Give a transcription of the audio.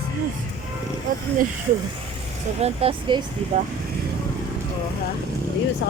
What na yun? Sobrang taas guys, di ba? Oh, ha? Ayun, sa